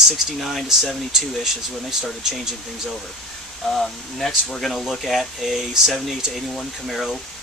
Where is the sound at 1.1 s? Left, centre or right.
Centre.